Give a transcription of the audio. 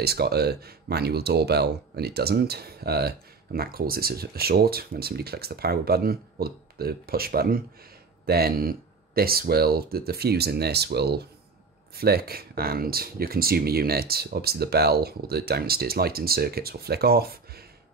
It's got a manual doorbell and it doesn't, and that causes a short when somebody clicks the power button or the push button. Then this will, the fuse in this will flick, and your consumer unit, obviously the bell or the downstairs lighting circuits will flick off.